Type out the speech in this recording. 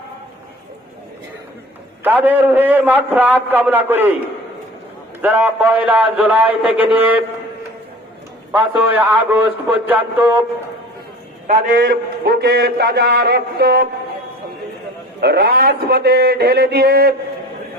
তাদের রুহের মাগফিরাত কামনা করি, যারা 1 জুলাই থেকে নিয়ে 5ই আগস্ট পর্যন্ত তাদের বুকের তাজা রক্ত রাজপথে ঢেলে দিয়ে।